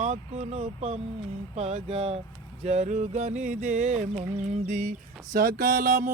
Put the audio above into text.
వాక్కును పంపగా జరుగనిదేముంది సకలము.